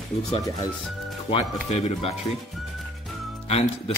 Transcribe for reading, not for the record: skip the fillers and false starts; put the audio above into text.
It looks like it has quite a fair bit of battery. And the